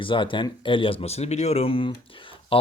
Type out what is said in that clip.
Zaten el yazmasını biliyorum.